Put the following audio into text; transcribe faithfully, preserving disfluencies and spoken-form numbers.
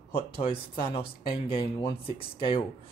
Hot Toys Thanos Endgame one six scale.